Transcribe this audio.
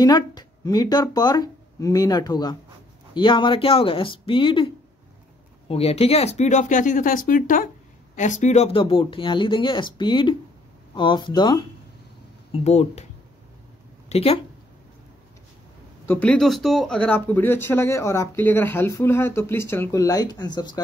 Minute, metre पर minute होगा। यह हमारा क्या होगा, स्पीड हो गया, ठीक है। स्पीड ऑफ क्या चीज था, स्पीड था, speed of the boat, यहाँ लिख देंगे speed of the boat, ठीक है। तो प्लीज दोस्तों अगर आपको वीडियो अच्छा लगे और आपके लिए अगर हेल्पफुल है तो प्लीज चैनल को like and subscribe.